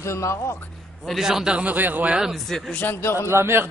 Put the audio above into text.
De Maroc. Et les gendarmeries royales, mais c'est la mère.